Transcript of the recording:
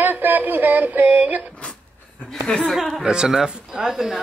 That's enough. That's enough.